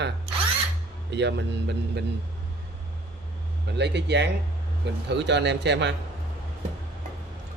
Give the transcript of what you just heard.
Bây giờ mình lấy cái dáng mình thử cho anh em xem ha.